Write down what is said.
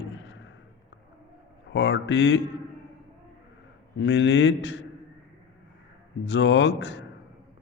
40 minute jog.